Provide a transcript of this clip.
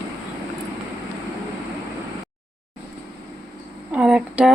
আর একটা।